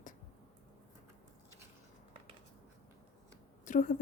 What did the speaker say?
Друге.